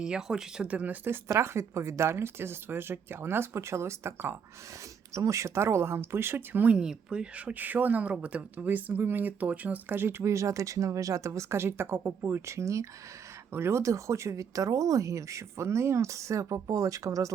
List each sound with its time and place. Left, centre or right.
0.0 s speech: centre
0.7 s speech: right
1.3 s speech: right
5.1 s speech: right
6.7 s speech: centre; by 12.4 s right
12.5 s speech: right
13.5 s speech: right